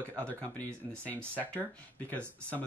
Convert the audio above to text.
Look at other companies in the same sector because some of